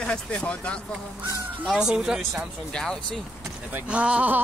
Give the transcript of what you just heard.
Has to hold that for her. I'll hold it. The new Samsung Galaxy. The big.